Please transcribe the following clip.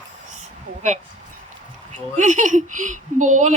โหแบบ โบ๊ะ